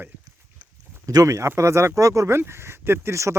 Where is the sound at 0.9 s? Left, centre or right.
Right.